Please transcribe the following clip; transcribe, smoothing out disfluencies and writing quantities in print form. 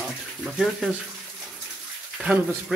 But here it is, kind of a spring.